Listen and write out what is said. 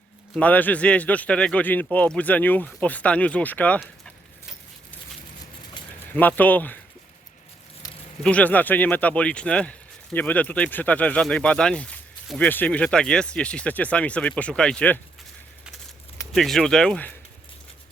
Należy zjeść do 4 godzin po obudzeniu, po wstaniu z łóżka. Ma to duże znaczenie metaboliczne. Nie będę tutaj przytaczać żadnych badań. Uwierzcie mi, że tak jest. Jeśli chcecie, sami sobie poszukajcie tych źródeł.